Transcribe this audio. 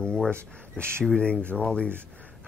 Worse, the shootings and all these.